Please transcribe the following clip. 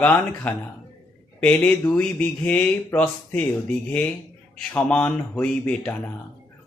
বাগানখানা পেলে 2 বিঘে প্রস্থে ও দীঘে সমান হইবে টানা।